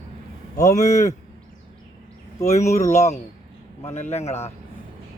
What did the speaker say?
আমি তৈমুর লং, মানে ল্যাংড়া।